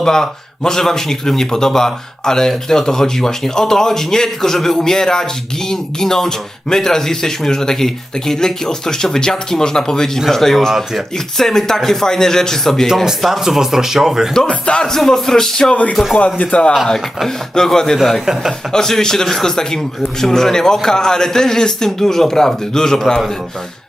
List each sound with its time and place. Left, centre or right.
0.0 s speech: centre
11.3 s speech: centre
13.4 s speech: centre
14.3 s speech: centre
16.1 s speech: left
17.2 s speech: centre
17.9 s speech: centre
18.7 s speech: centre